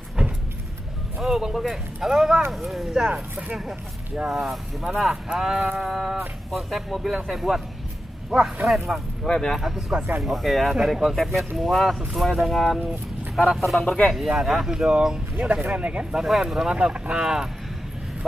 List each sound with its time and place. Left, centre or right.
0.2 s vehicle: centre
1.2 s speech: centre
3.1 s speech: right
4.3 s speech: centre
15.3 s speech: right
16.1 s speech: centre